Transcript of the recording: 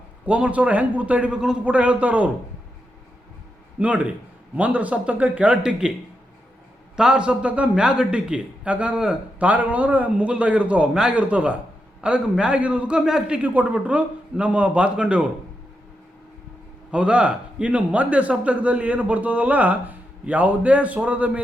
ಕೋಮಲ ಸ್ವರ ಹೆಂಗೆ ಗುರ್ತ ಹಿಡಿಬೇಕು ಅನ್ನೋದು ಕೂಡ ಹೇಳ್ತಾರೆ ಅವರು. ನೋಡಿರಿ, ಮಂದ್ರ ಸಪ್ತಕ ಕೆಳ ಟಿಕ್ಕಿ, ತಾರ್ ಸಪ್ತಕ ಮ್ಯಾಗ ಟಿಕ್ಕಿ. ಯಾಕಂದ್ರೆ ತಾರೆಗಳಂದ್ರೆ ಮುಗುಲ್ದಾಗಿರ್ತಾವೆ, ಮ್ಯಾಗ ಇರ್ತದ. ಅದಕ್ಕೆ ಮ್ಯಾಗ ಇರೋದಕ್ಕೆ ಮ್ಯಾಗ ಟಿಕ್ಕಿ ಕೊಟ್ಬಿಟ್ರು ನಮ್ಮ ಬಾತ್ಕಂಡೆಯವರು. ಹೌದಾ? ಇನ್ನು ಮಧ್ಯ ಸಪ್ತಕದಲ್ಲಿ ಏನು ಬರ್ತದಲ್ಲ, ಯಾವುದೇ ಸ್ವರದ ಮೇಲೆ.